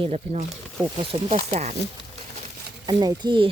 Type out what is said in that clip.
นี่แหละพี่น้องปลูกผสมผสาน อันไหนที่